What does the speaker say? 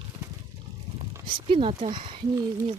Спина-то не